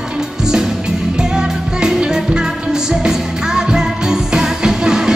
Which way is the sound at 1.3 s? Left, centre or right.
Centre.